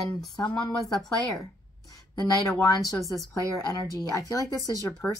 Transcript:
And someone was a player. The Knight of Wands shows this player energy. I feel like this is your person.